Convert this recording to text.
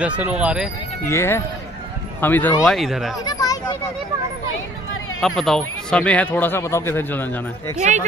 इधर से लोग आ रहे हैं, ये है, हम इधर हुआ है, इधर है। अब बताओ, समय है थोड़ा सा, बताओ कैसे चलना जाना है।